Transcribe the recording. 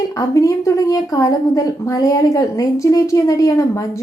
അഭിനയം തുടങ്ങിയ കാലം മുതൽ മലയാളികൾ നെഞ്ചിലേറ്റിയ നടിയാണ് മഞ്ജു.